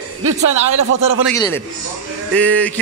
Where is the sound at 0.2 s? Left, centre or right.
Right.